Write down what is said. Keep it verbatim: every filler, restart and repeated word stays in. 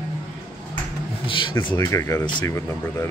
She's like, I gotta see what number that